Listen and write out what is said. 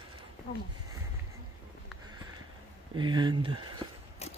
And.